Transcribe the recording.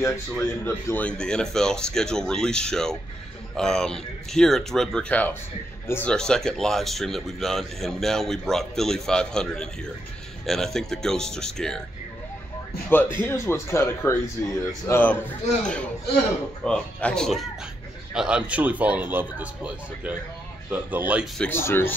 Actually ended up doing the NFL schedule release show here at the Redbrick House. This is our second live stream that we've done, and now we brought Philly 500 in here, and I think the ghosts are scared. But here's what's kind of crazy is, well, actually, I'm truly falling in love with this place, okay? The light fixtures.